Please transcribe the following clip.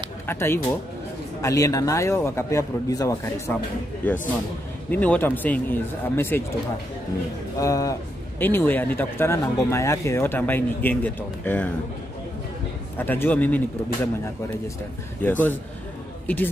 Hata hivyo alienda nayo wakapea producer wakaresample. Unaona? Mimi what I'm saying is a message to her. Anywhere nitakutana na ngoma yake yoyote ambaye ni gengeton, atajua mimi ni producer mwenye ako registered. Because it is.